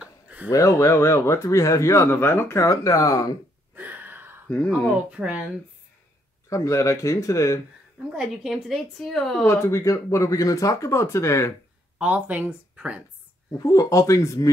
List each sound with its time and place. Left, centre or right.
0.0 s a sound: centre
0.5 s speech: left
3.7 s a sound: right
4.9 s speech: centre
6.5 s speech: left
8.1 s a woman's voice: centre
9.5 s speech: left
12.0 s speech: centre
13.5 s speech: left